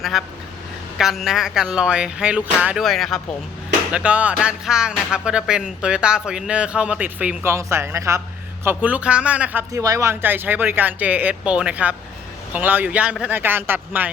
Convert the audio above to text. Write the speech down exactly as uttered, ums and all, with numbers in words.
นะครับ กันนะฮะกันรอยให้ลูกค้าด้วยนะครับผม แล้วก็ด้านข้างนะครับก็จะเป็น Toyota Fortuner เข้ามาติดฟิล์มกรองแสงนะครับ ขอบคุณลูกค้ามากนะครับ ที่ไว้วางใจใช้บริการ เจ เอส Pro นะครับ ของเราอยู่ย่านพัฒนาการตัดใหม่